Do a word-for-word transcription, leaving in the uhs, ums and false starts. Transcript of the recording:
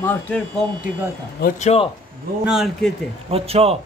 Master पाँव टिका था। अच्छा। दो हल्के थे। अच्छा।